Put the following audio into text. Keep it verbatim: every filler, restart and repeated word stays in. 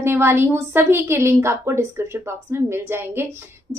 वाली हूँ। सभी के लिंक आपको डिस्क्रिप्शन बॉक्स में मिल जाएंगे।